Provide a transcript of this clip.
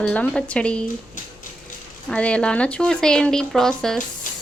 అల్లం పచ్చడి. అది ఎలానో చూసేయండి ప్రాసెస్.